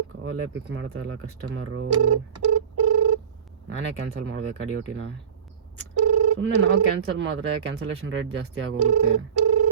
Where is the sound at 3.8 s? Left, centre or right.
Right.